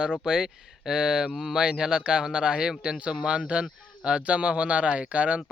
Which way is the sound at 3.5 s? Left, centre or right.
Right.